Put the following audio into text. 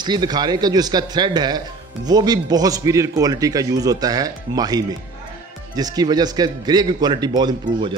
इसलिए दिखा रहे हैं कि जो इसका थ्रेड है वो भी बहुत सुपीरियर क्वालिटी का यूज़ होता है माही में, जिसकी वजह से गिरे की क्वालिटी बहुत इंप्रूव हो जाती है।